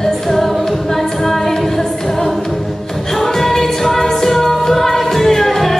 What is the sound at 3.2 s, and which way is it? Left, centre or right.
Music, centre.